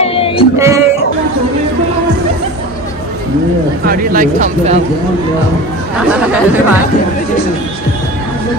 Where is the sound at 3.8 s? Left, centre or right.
Right.